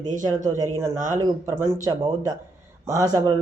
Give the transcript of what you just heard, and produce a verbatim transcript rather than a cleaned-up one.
దేశాలతో జరిగిన నాలుగు ప్రపంచ బౌద్ధ మహాసభలలో.